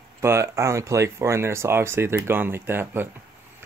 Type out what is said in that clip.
But I only put like 4 in there, so obviously they're gone like that. But